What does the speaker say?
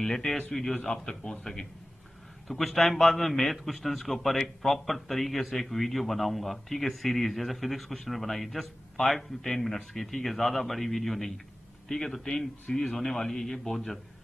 Latest videos आप तक पहुंच सकें। तो कुछ टाइम बाद मैं मैथ क्वेश्चंस के ऊपर एक प्रॉपर तरीके से एक वीडियो बनाऊंगा, ठीक है, सीरीज जैसे फिजिक्स क्वेश्चन में बनाई, just 5 to 10 minutes की, ठीक है, ज्यादा बड़ी वीडियो नहीं, ठीक है। तो 10 सीरीज होने वाली है ये बहुत जल्द।